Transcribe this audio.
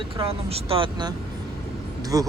Екраном штатна. Двигун.